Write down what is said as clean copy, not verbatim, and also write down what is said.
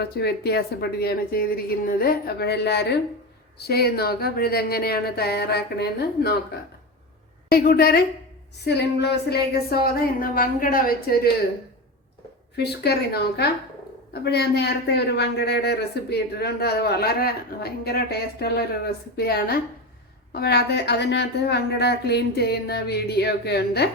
കുറച്ച് വ്യത്യാസപ്പെടുകയാണ് ചെയ്തിരിക്കുന്നത്. അപ്പോഴെല്ലാവരും ചെയ്ത് നോക്കാം. അപ്പോഴിതെങ്ങനെയാണ് തയ്യാറാക്കണതെന്ന് നോക്കാം. കൂട്ടുകാരെ, സെലിൻ ബ്ലോസിലേക്ക് സ്വാഗതം. ഇന്ന് വങ്കട വെച്ചൊരു ഫിഷ് കറി നോക്കാം. അപ്പോൾ ഞാൻ നേരത്തെ ഒരു വങ്കടയുടെ റെസിപ്പി ഇട്ടിട്ടുണ്ട്. അത് വളരെ ഭയങ്കര ടേസ്റ്റുള്ളൊരു റെസിപ്പിയാണ്. അപ്പോൾ അതിനകത്ത് വങ്കട ക്ലീൻ ചെയ്യുന്ന വീഡിയോ ഒക്കെ ഉണ്ട്.